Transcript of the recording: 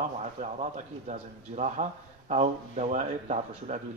وعطي أعراض، أكيد لازم جراحه أو دوائي. بتعرفوا شو الأدوية.